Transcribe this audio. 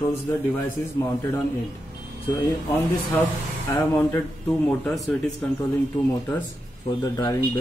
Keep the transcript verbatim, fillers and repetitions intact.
Controls the devices mounted on it. So in, on this hub I have mounted two motors, so it is controlling two motors for the driving.